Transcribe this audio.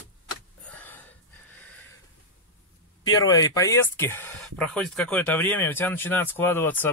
Первой поездки проходит какое-то время, у тебя начинает складываться